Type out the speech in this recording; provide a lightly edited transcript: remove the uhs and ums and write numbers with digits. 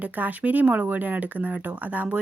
കാശ്മീരി മുളക് പൊടിയാണ് എടുക്കുന്നത് കേട്ടോ. അതാകുമ്പോൾ.